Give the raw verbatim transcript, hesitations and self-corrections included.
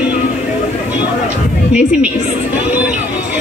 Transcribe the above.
Nesse mês.